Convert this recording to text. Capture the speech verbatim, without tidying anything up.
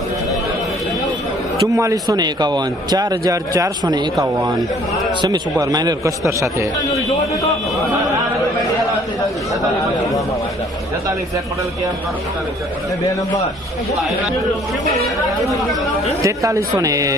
ચુમ્માલીસો ને એકાવન, ચાર હજાર ચારસો ને એકાવન, semi super minor કસ્તર સાથે. બે નંબર. તેતાલીસો ને.